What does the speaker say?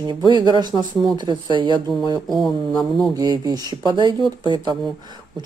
Выигрышно смотрится. Я думаю, он на многие вещи подойдет, поэтому